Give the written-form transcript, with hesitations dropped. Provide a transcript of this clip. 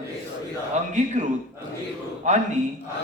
अंगीकृत आणि.